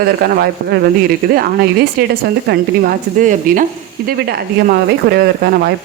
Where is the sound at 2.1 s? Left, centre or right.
Right.